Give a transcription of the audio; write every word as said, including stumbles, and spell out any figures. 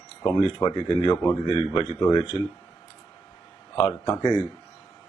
Communist party কেন্দ্রীয় কমিটিতে নির্বাচিত হয়েছেন। আর তাকে।